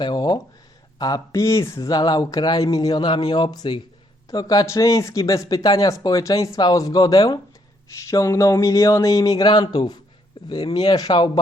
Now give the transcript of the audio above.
PO, a PiS zalał kraj milionami obcych. To Kaczyński bez pytania społeczeństwa o zgodę ściągnął miliony imigrantów, wymieszał.